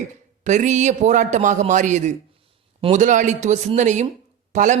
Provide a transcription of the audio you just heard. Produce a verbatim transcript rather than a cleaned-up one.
பெரிய போராட்டமாக மாறியது. முதலாளித்துவ சிந்தனையும் பல.